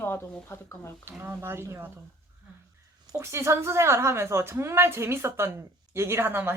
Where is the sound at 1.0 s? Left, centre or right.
Right.